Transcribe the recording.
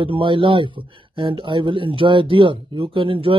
With my life and I will enjoy there. You can enjoy.